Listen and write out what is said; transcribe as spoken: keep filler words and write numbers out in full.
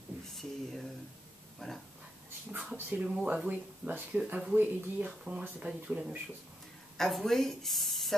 C'est euh, voilà. Ce qui me frappe, c'est le mot avouer, parce que avouer et dire, pour moi, c'est pas du tout la même chose. Avouer, ça